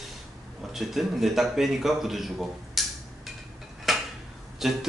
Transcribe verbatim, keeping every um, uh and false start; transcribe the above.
어쨌든 근데 딱 빼니까 구두 주걱. 어쨌든.